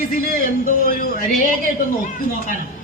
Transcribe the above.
ഓഫീസില് എന്തോ ഒരു രേഖയായിട്ടൊന്ന് ഒത്തു നോക്കാനാ.